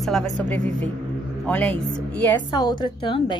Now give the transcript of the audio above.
Se ela vai sobreviver. Olha isso. E essa outra também.